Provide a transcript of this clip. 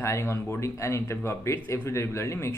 Hiring, onboarding and interview updates every day regularly. Make